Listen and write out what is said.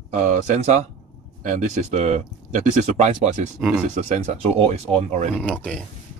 Sensor, and this is the blind spot assist. This is the sensor. So all is on already. Okay.